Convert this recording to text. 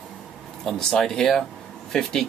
On the side here, 50